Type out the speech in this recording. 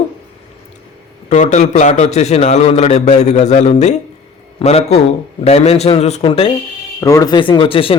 Total plot వచ్చేసి 475 గజాలు ఉంది. మనకు డైమెన్షన్ చూసుకుంటే రోడ్ ఫేసింగ్ వచ్చేసి.